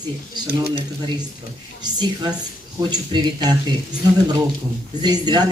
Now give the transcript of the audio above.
Шановне товариство, всіх вас хочу привітати з Новим роком, з Різдвяним.